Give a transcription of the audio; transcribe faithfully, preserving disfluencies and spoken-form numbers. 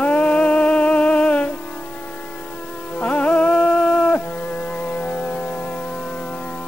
आ।